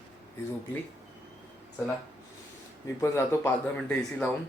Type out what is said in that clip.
ही झोपली. चला, मी पण जातो 5-10 मिनटं AC लावून.